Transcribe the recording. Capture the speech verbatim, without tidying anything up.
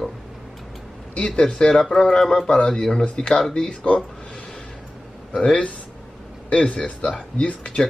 Y tercera programa para diagnosticar disco es, es esta, Disk Check.